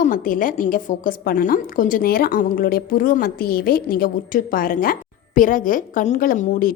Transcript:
மத்தியில் நீங்கள் ஃபோக்கஸ் பண்ணணும். கொஞ்ச நேரம் அவங்களுடைய புருவ மத்தியவே நீங்கள் உற்று பாருங்கள். பிறகு கண்களை மூடி.